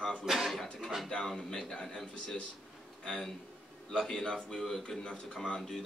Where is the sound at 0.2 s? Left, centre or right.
Centre.